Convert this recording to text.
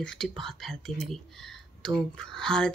Lipstick बहुत फैलती है मेरी, तो हालत।